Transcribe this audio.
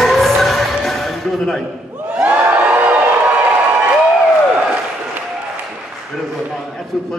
How you doing tonight? It is an absolute pleasure.